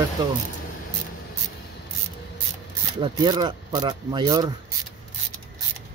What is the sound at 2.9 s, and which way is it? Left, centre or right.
Speech, centre.